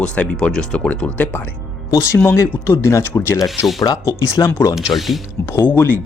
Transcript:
অবস্থায় বিপর্যস্ত করে তুলতে পারে। পশ্চিমবঙ্গের উত্তর দিনাজপুর জেলার চোপড়া ও ইসলামপুর অঞ্চলটি ভৌগোলিক।